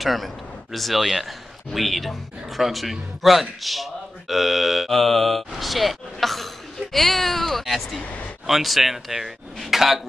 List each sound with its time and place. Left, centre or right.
0.0 s a man's voice: centre
8.0 s speech: left
8.5 s a man's voice: centre